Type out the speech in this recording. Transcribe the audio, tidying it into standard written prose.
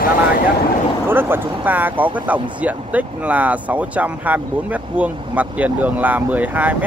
Gia Lai nhé. Lô đất của chúng ta có cái tổng diện tích là 624 m², mặt tiền đường là 12 m.